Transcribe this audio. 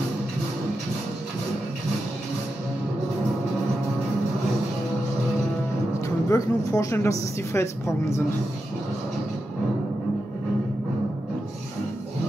Ich kann mir wirklich nur vorstellen, dass es die Felsbrocken sind.